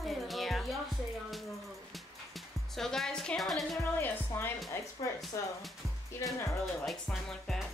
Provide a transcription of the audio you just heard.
And yeah. Y'all say y'all gonna hold. So guys, Kaylin isn't really a slime expert, so he doesn't really like slime like that.